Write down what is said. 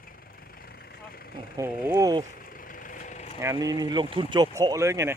โอ้โห งานนี้นี่ลงทุนโจเพาะเลยไงเนี่ย